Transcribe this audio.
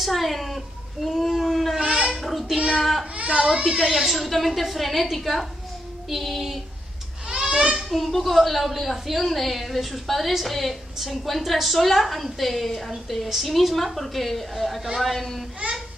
En una rutina caótica y absolutamente frenética y por un poco la obligación de sus padres se encuentra sola ante sí misma porque acaba en